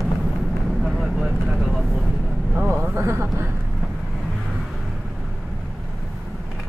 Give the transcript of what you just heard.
它会不会是那个黄脖子？哦。